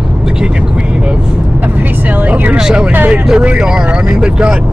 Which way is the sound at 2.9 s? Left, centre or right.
Right.